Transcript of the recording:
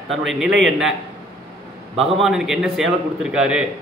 தன்னுடைய நிலை என்ன, பகவான் எனக்கு என்ன சேவை கொடுத்துருக்காரு.